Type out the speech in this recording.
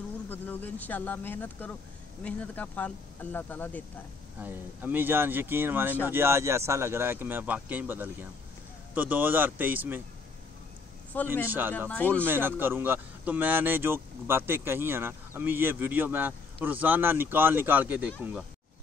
ज़रूर बदलोगे इंशाल्लाह। मेहनत करो, मेहनत का फल अल्लाह ताला देता है। अम्मी जान, यकीन माने, मुझे आज ऐसा लग रहा है कि मैं वाकई बदल गया हूँ। तो 2023 में फुल इंशाल्लाह फुल मेहनत करूंगा। तो मैंने जो बातें कही हैं ना अम्मी, ये वीडियो मैं रोज़ाना निकाल निकाल के देखूंगा।